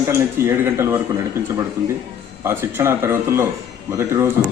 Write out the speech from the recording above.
గంటల నుంచి 7 గంటల వరకు నడిపించబడుతుంది. ఆ శిక్షణా తరగతుల్లో మొదటి రోజు.